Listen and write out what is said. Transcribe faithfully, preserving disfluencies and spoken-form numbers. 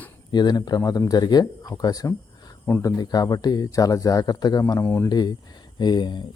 ఏదైనా ప్రమాదం జరిగే అవకాశం ఉంటుంది. కాబట్టి చాలా జాగ్రత్తగా మనం ఉండి ఈ.